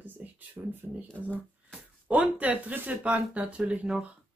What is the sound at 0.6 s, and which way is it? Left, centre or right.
Speech, right.